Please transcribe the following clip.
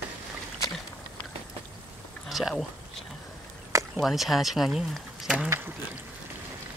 ចៅវ៉ាន់ឆាឆ្ងាញ់ចឹង។